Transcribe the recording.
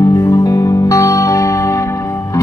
(no speech)